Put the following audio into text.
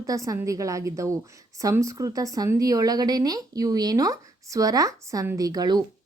ಸಂಧಿಗಳಾಗಿದ್ದವು. ಸಂಸ್ಕೃತ ಸಂಧಿಯೊಳಗಡೆನೆ ಇವು ಏನು? ಸ್ವರ ಸಂಧಿಗಳು.